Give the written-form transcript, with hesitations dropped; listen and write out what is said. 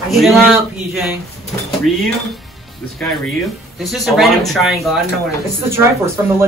Chill out, PJ. Ryu? This guy Ryu? It's just a random triangle. I don't know what it is. It's the Triforce from the